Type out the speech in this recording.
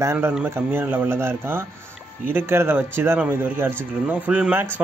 கிராண்டோனுமே கம்மியான லெவலில் தான் இருக்கான். இருக்கிறத வச்சு தான் நம்ம இது வரைக்கும் அடிச்சுக்கிட்டு இருந்தோம். Full maths.